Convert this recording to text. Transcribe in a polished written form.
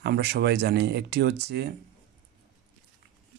আমরা সবাই জানি। একটি হচ্ছে